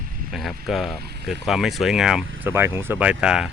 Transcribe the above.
นะครับ ก็เกิดความไม่สวยงามสบายหูสบายตา